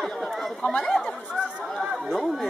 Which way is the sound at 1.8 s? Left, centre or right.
Centre.